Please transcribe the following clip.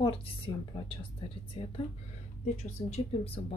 Foarte simplu această rețetă. Deci o să începem să